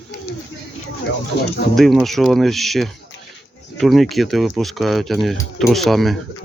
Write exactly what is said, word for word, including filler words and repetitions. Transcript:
Дивно, що вони ще турнікети випускають, а не трусами.